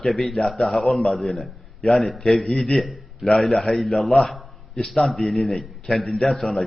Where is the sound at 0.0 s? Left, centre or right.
Centre.